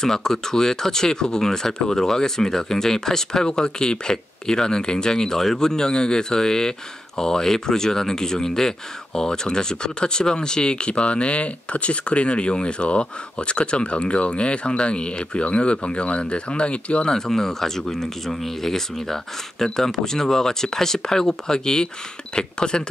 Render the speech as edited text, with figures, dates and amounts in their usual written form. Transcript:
마크 2의 터치 AF 부분을 살펴보도록 하겠습니다. 굉장히 88 곱하기 100이라는 굉장히 넓은 영역에서의 AF를 지원하는 기종인데 정장시 풀터치 방식 기반의 터치 스크린을 이용해서 측하점 변경에 상당히 AF 영역을 변경하는데 상당히 뛰어난 성능을 가지고 있는 기종이 되겠습니다. 일단 보시는 바와 같이 88 곱하기 100%